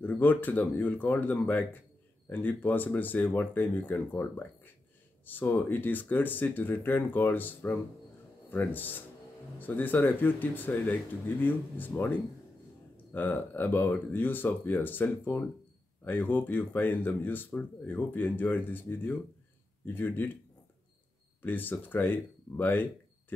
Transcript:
Revert to them. You will call them back, and if possible, say what time you can call back. So it is courtesy to return calls from friends. So these are a few tips I like to give you this morning about the use of your cell phone. I hope you find them useful. I hope you enjoyed this video. If you did, please subscribe. Bye.